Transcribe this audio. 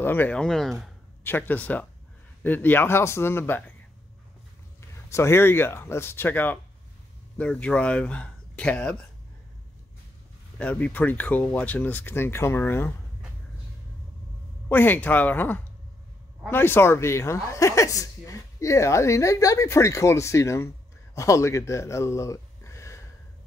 Okay, I'm gonna check this out. The outhouse is in the back. So here you go. Let's check out their drive cab. That'd be pretty cool watching this thing come around. What do you think, Tyler, huh? Nice RV, huh? Yeah, I mean, that'd be pretty cool to see them. Oh, look at that. I love it.